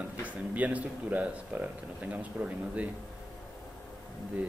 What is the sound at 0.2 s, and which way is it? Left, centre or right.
A man's voice, centre.